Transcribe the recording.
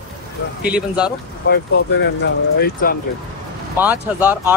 Kilimanjaro? 5,800. 5,800।